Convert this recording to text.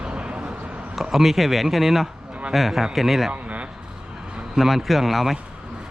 ก็เอามีแค่แหวนแค่นี้เนาะ เออครับแค่นี้แหละ ต้องนะ น้ำมันเครื่องเอาไหม